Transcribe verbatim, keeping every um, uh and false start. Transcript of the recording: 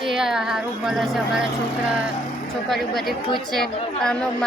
એ સારું મળે છે. અમારા છોકરા છોકરીઓ બધી ખુશ છે. અમે.